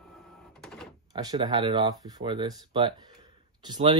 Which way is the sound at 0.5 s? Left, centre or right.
Centre.